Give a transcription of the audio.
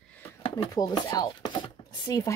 Let me pull this out. See if I